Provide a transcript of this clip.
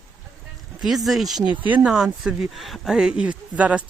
Фізичні, фінансові, і зараз.